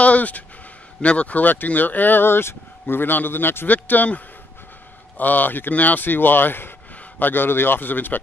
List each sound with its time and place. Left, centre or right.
0.0 s speech: left